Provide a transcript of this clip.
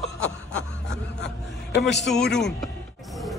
En maar stoer doen.